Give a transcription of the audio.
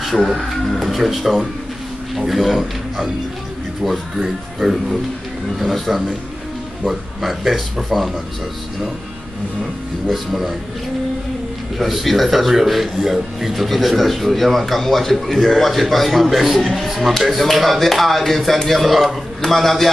Show in Churchtown, you know, and it was great, very good. You understand me? But my best performances, you know, in Westmoreland. This year, Peter February, yeah, Peter Tosh. Yeah, man, come watch it. watch it on Yeah, that's my best. YouTube. It's my best. The man have the audience and the man have the